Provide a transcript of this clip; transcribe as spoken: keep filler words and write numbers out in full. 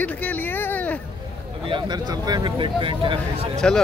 के लिए। अभी अंदर चलते हैं, फिर देखते हैं क्या है इसे। चलो।